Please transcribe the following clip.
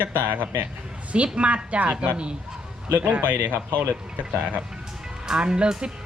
จักตาครับแม่ 10 มัดจ้า 10 มัด ตัวนี้ เลิกลงไปเลยครับเข้าเลิกจักตาครับ อันเลิก